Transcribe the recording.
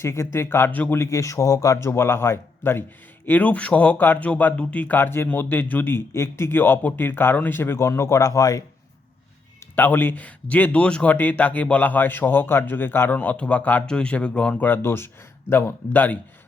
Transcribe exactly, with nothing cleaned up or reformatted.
সেক্ষেত্রে কার্যগুলিকে সহকার্য বলা হয়। দাঁড়ি। এরূপ সহকার্য বা দুটি কার্যের মধ্যে যদি একটিকে অপরটির কারণ হিসেবে গণ্য করা হয়, তাহলে যে দোষ ঘটে তাকে বলা হয় সহকার্যকে কারণ অথবা কার্য হিসেবে গ্রহণ করার দোষ। যেমন দাঁড়ি।